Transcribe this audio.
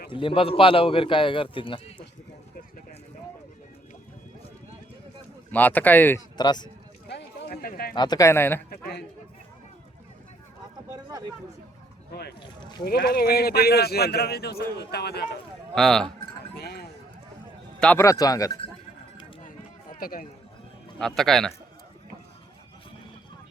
लिंबाचा पाला वगैरे काय करतात ना? मग आता काय त्रास? आता काय नाही ना? हा, ताप राहतो अंगात. आता काय नाही. आता काय नाही.